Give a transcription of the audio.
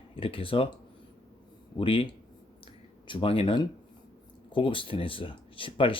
이렇게 해서 우리 주방에는 고급 스테인리스 18,